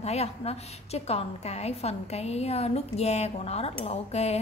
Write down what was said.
Thấy không? Đó, chứ còn cái phần cái nước da của nó rất là ok.